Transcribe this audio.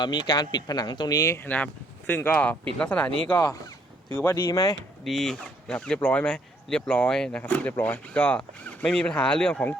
มีการปิดผนังตรงนี้นะครับ ซึ่งก็ปิดลักษณะนี้ก็ถือว่าดีไหมดีนะครับเรียบร้อยไหมเรียบร้อยนะครับ เรียบร้อยก็ไม่มีปัญหาเรื่องของ